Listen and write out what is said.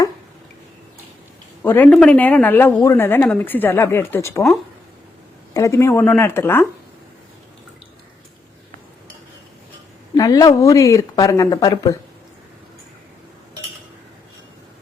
ஒரு 2 மணி நேரம் நல்லா ஊறுனதை நம்ம மிக்சி ஜாரில் அப்படியே எடுத்து வச்சுப்போம். எல்லாத்தையுமே ஒன்று ஒன்றா எடுத்துக்கலாம். நல்லா ஊறி இருக்கு பாருங்க அந்த பருப்பு.